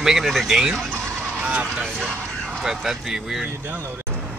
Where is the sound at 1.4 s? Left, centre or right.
Right.